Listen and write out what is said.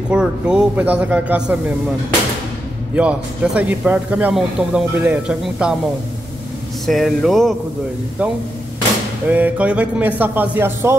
Cortou o pedaço da carcaça mesmo, mano. E ó, até sair de perto com a minha mão, o tombo da mobilete. Olha como tá a mão. Cê é louco, doido. Então, Cauê vai começar a fazer a solda.